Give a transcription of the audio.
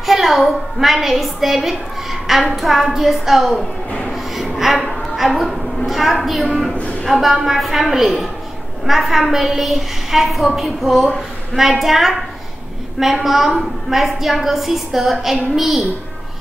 Hello, my name is David. I'm 12 years old. I would talk to you about my family. My family has four people: my dad, my mom, my younger sister, and me.